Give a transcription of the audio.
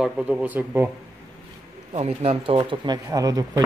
Dobozokba, amit nem tartok meg, eladok, vagy.